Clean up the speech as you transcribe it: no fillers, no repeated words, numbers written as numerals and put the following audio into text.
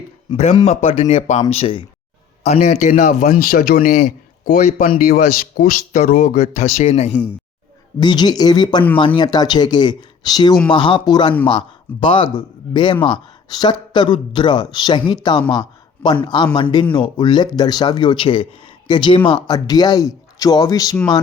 બ્રહ્મપદને પામશે અને તેના વંશજોને કોઈ પણ દિવસ કુષ્ઠ રોગ થશે નહીં. બીજી એવી પણ માન્યતા છે કે શિવ મહાપુરાણમાં ભાગ 2માં સતરુદ્ર સંહિતામાં પણ આ મંદિરનો ઉલ્લેખ દર્શાવ્યો છે કે જેમાં અધ્યાય 24માં.